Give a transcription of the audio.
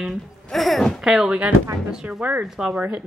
Okay, well, we got to practice your words while we're hitting.